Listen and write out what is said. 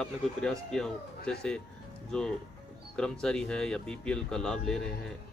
आपने कोई प्रयास किया हो, जैसे जो कर्मचारी है या बीपीएल का लाभ ले रहे हैं?